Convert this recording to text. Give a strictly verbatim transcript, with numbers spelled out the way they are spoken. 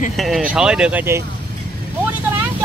Thôi được rồi chị. Mua đi tao bán cho.